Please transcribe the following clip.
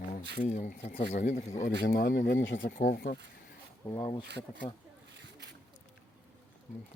Приємно. Це взагалі таке оригінальне, видно, що це ковка, лавочка така. Ну,